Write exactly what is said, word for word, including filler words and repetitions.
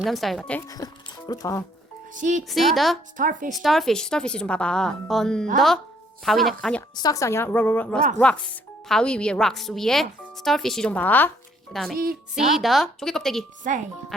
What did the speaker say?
강남스타일 같아? 그렇다. See, See the starfish. Starfish. Starfish 좀 봐봐. On the 바위네. 아니야. Socks 아니야. ro- ro- ro- Rocks. Rocks. 바위 위에, rocks 위에 starfish 좀 봐. 그다음에 See see the 조개 껍데기. Say.